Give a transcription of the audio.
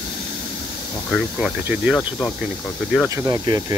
그럴 것 같아요. 제 니라 초등학교니까 그 니라 초등학교 옆에.